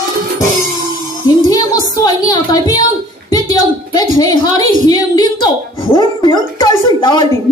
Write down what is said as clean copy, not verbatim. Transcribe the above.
今天我率领大兵，必定欲提下你兴宁国。分明该是来。